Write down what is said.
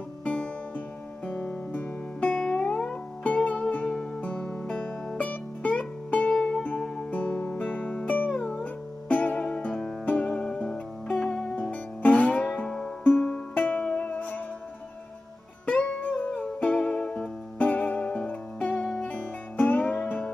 (no speech)